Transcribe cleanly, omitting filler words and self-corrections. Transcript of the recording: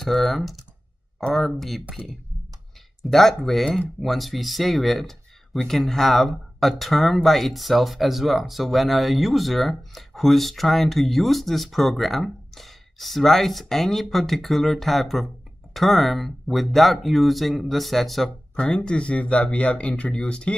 Term RBP. That way, once we save it, we can have a term by itself as well. So when a user who is trying to use this program writes any particular type of term without using the sets of parentheses that we have introduced here,